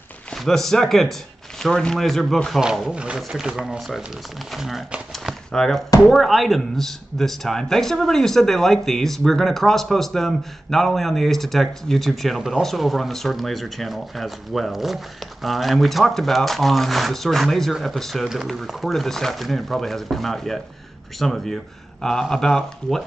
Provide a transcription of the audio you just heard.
The second Sword and Laser book haul. Oh, I got stickers on all sides of this thing. All right. I got 4 items this time. Thanks to everybody who said they like these. We're going to cross-post them not only on the Ace Detect YouTube channel, but also over on the Sword and Laser channel as well. And we talked about on the Sword and Laser episode that we recorded this afternoon, probably hasn't come out yet for some of you, about what